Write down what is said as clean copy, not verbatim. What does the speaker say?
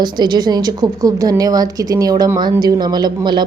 तेजस्विनीचे खूप खूप धन्यवाद की तिने एवढा मान देऊन आम्हाला मला.